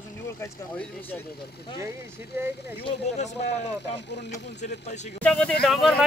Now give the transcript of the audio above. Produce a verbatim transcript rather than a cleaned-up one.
निव्वळ काहीच काम नाही. निव्वळ बोगस काम करून निघून चलेत पैसे घेऊन. त्याच्यामध्ये डांबर.